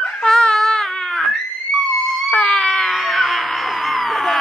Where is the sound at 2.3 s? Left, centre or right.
Centre.